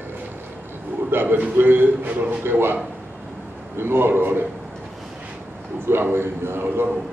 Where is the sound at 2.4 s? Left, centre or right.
Right.